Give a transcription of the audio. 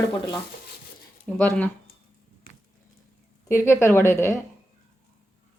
போட்டுடலாம். இங்கே பாருங்கள், திருக்க கருவாடு இது.